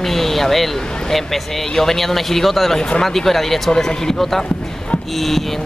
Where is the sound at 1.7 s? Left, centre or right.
Centre.